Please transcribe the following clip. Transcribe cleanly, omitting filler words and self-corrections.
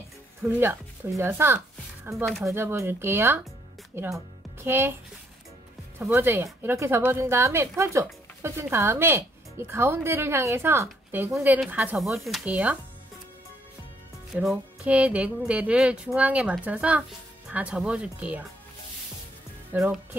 돌려서 한번 더 접어줄게요. 이렇게 접어줘요. 이렇게 접어준 다음에 펴줘. 펴준 다음에 이 가운데를 향해서 네 군데를 다 접어줄게요. 이렇게 네 군데를 중앙에 맞춰서 다 접어줄게요. 이렇게.